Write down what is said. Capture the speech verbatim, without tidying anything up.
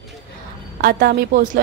आता आम्ही पोहोचलो.